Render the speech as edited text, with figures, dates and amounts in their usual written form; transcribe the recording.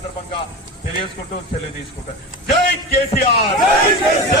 సందర్భంగా తెలియజేసుకుంటూ సెలవు తీసుకుంటారు. జై కేసీఆర్.